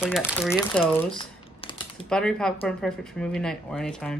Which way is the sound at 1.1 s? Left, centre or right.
Centre.